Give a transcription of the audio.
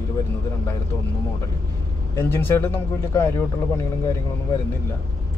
വരുന്നത് 2001 model. Engine സൈഡിൽ നമുക്ക് വലിയ കാര്യമായിട്ടുള്ള പണികളും കാര്യങ്ങളൊന്നും വരുന്നില്ല.